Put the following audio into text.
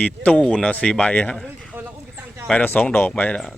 ตู้นะสี่ใบฮะ ใบละสองดอกใบละ